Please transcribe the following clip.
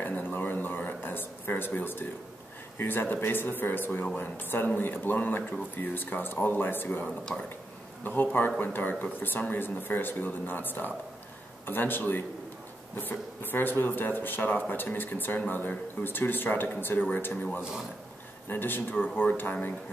And then lower and lower, as Ferris wheels do. He was at the base of the Ferris wheel when, suddenly, a blown electrical fuse caused all the lights to go out in the park. The whole park went dark, but for some reason the Ferris wheel did not stop. Eventually, the Ferris wheel of death was shut off by Timmy's concerned mother, who was too distraught to consider where Timmy was on it. In addition to her horrid timing, her